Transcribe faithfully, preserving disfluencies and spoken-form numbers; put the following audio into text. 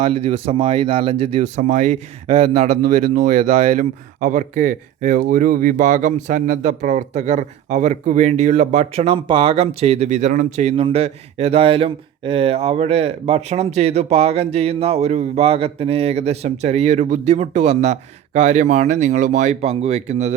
നാല് ദിവസമായി, നാലഞ്ച് ദിവസമായി നടന്നു വരുന്നു. ഏതായാലും അവർക്ക് ഒരു വിഭാഗം സന്നദ്ധ പ്രവർത്തകർ അവർക്ക് വേണ്ടിയുള്ള ഭക്ഷണം പാകം ചെയ്ത് വിതരണം ചെയ്യുന്നുണ്ട്. ഏതായാലും അവിടെ ഭക്ഷണം ചെയ്ത് പാകം ചെയ്യുന്ന ഒരു വിഭാഗത്തിന് ഏകദേശം ചെറിയൊരു ബുദ്ധിമുട്ട് വന്ന കാര്യമാണ് നിങ്ങളുമായി പങ്കുവെക്കുന്നത്.